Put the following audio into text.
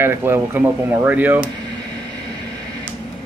Static level come up on my radio.